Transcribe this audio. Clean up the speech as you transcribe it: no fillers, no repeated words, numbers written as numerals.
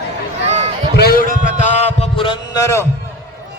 प्रौढ Pratap Purandar.